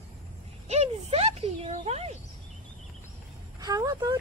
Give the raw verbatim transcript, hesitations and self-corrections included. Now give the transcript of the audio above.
Exactly, you're right. How about